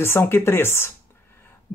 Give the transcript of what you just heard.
Posição Q3.